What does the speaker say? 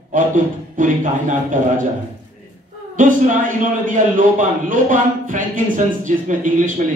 और तू पूरी कायनात का राजा है। दूसरा इन्होंने दिया लोबान। लोबान फ्रैंकिनसेंस जिसमें इंग्लिश में।